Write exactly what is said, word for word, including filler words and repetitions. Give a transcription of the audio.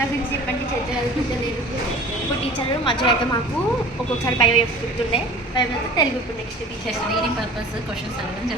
గురించి చెప్పండి, చరిత్ర గుర్తులేదు. ఇప్పుడు టీచర్ మధ్యలో అయితే మాకు ఒక్కొక్కసారి బయో చెప్తుండే, బయో అయితే తెలుగు. ఇప్పుడు next teacher. Reading purpose questions అడగడం.